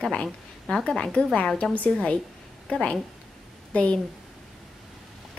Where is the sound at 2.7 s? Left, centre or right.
Left.